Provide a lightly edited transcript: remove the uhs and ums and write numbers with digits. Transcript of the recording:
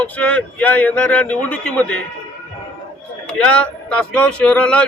पक्ष या येणाऱ्या निवडणुकीमध्ये या तासगाव शहराला.